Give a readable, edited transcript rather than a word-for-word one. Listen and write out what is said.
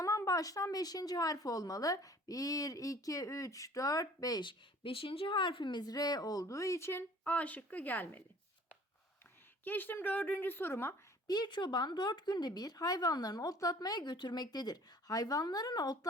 Zaman baştan 5. harf olmalı. 1, 2, 3, 4, 5. 5. harfimiz R olduğu için A şıkkı gelmeli. Geçtim 4. soruma. Bir çoban 4 günde bir hayvanlarını otlatmaya götürmektedir. Hayvanlarını